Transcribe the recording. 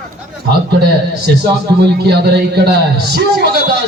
ಆ ಕಡೆ ಶಶಾಂಕ್ ಮುಲ್ಕಿ, ಆದರೆ ಈ ಕಡೆ ಶಿವಮೊಗ್ಗದ.